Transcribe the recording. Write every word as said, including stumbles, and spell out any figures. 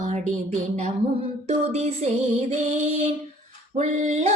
பாடி தினமும் துதி செய்தேன். உள்ள.